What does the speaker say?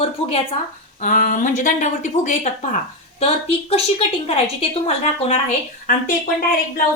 फुग्याचा म्हणजे दंडावरती फुगे येतात पहा, तर ती कशी कटिंग करायची ते तुम्हाला दाखवणार आहे. आणि ते पण डायरेक्ट ब्लाऊज.